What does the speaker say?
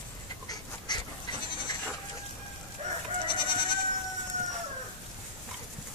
(no speech)